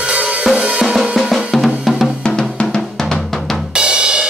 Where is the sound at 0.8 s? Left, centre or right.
Centre.